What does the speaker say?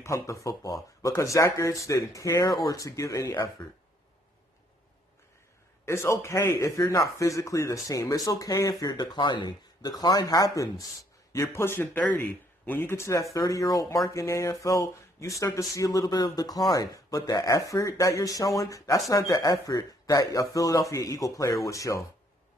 Punt the football because Zach Ertz didn't care or to give any effort. It's okay if you're not physically the same. It's okay if you're declining. Decline happens. You're pushing 30. When you get to that 30-year-old mark in the NFL, you start to see a little bit of decline. But the effort that you're showing, that's not the effort that a Philadelphia Eagle player would show.